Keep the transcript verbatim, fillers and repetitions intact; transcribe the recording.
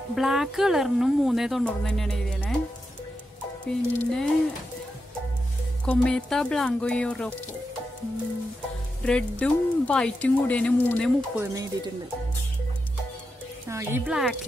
Black കളറിനും മൂന്നേ തൊണ്ണൂറിന് തന്നെയാണ് എഴുതിയണേ. പിന്നെ കൊമേത്ത ബ്ലാങ്കോയോ റോഹോ, റെഡും വൈറ്റും കൂടിയതിന് മൂന്നേ മുപ്പതെന്ന് എഴുതിയിട്ടുണ്ട്. ആ ഈ ബ്ലാക്ക്.